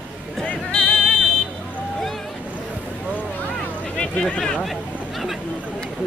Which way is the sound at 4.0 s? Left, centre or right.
Left.